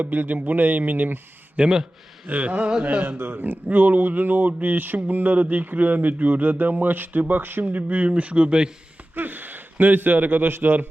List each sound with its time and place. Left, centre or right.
0.0 s speech: right
1.5 s speech: centre
2.2 s speech: right
3.2 s speech: right; by 8.7 s centre
9.1 s speech: right